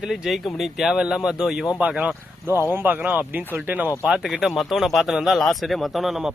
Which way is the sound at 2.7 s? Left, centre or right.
Right.